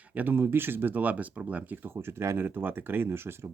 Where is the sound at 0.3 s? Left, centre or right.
Right.